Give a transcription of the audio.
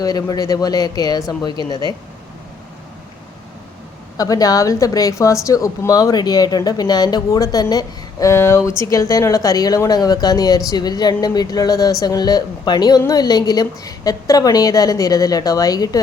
വരുമ്പോഴും ഇതേപോലെയൊക്കെയാണ് സംഭവിക്കുന്നത്. അപ്പം രാവിലത്തെ ബ്രേക്ക്ഫാസ്റ്റ് ഉപ്പുമാവ് റെഡി ആയിട്ടുണ്ട്. പിന്നെ അതിന്റെ കൂടെ തന്നെ ഉച്ചക്കലത്തേനുള്ള കറികളും കൂടെ അങ്ങ് വെക്കാമെന്ന് വിചാരിച്ചു. ഇവർ രണ്ടും വീട്ടിലുള്ള ദിവസങ്ങളിൽ പണിയൊന്നും ഇല്ലെങ്കിലും എത്ര പണി ചെയ്താലും തീരത്തില്ല കേട്ടോ. വൈകിട്ട്.